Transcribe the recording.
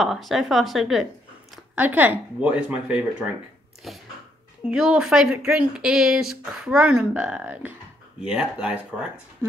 So far, so good. Okay. What is my favourite drink? Your favourite drink is Kronenbourg. Yeah, that is correct.